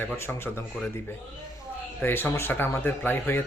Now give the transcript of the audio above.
Record সংশোধন করে দিবে। তো এই সমস্যাটা আমাদের প্রায় হয়ে।